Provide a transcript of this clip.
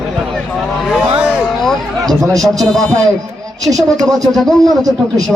দুর্বলের shot ছিল বাপায়, শেষ মতো বল চলছে গঙ্গানাথের।